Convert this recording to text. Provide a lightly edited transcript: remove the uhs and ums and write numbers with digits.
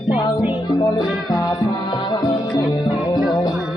ฟังก็ลืมป่าฟ้าไม่ลง